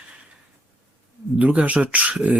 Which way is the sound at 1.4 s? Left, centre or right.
Right.